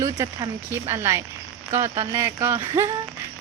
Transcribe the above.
รู้จะทำคลิปอะไร ก็ตอนแรกก็